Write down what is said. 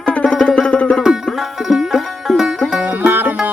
তোমার।